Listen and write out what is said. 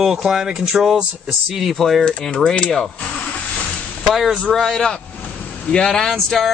Climate controls, a CD player, and radio. Fires right up. You got OnStar,